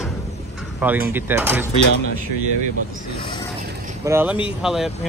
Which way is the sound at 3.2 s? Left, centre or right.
Centre.